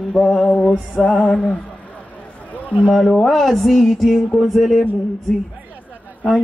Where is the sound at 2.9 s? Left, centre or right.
Centre.